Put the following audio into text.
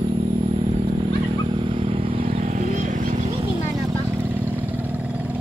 Ini di mana, Pak?